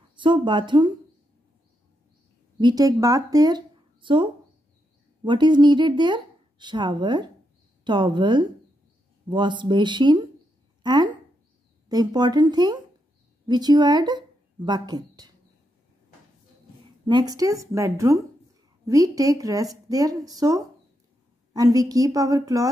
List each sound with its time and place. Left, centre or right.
0.1 s speech: centre
2.6 s a woman's voice: centre
17.0 s speech: centre